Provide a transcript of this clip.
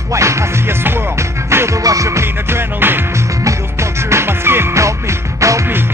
White, I see a swirl, feel the rush of pain, adrenaline. Needles puncturing my skin, help me, help me.